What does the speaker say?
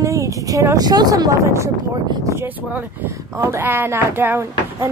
New YouTube channel. Show some love and support to Jace World and Darwin. And.